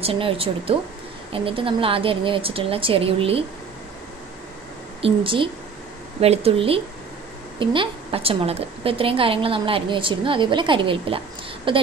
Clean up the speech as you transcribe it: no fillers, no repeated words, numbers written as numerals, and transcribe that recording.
വെളിച്ചെണ്ണ ഒഴിച്ചു കൊടുത്തു. എന്നിട്ട് നമ്മൾ ആദ്യം അരിഞ്ഞു വെച്ചിട്ടുള്ള ചെറിയുള്ളി, ഇഞ്ചി, വെളുത്തുള്ളി, പിന്നെ പച്ചമുളക്. അപ്പോൾ ഇത്രയും കാര്യങ്ങൾ നമ്മൾ അരിഞ്ഞു വെച്ചിരുന്നു. അതേപോലെ കരിവേപ്പില. അപ്പോൾ.